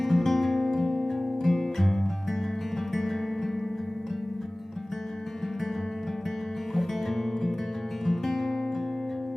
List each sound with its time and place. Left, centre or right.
0.0 s music: centre
6.7 s music: centre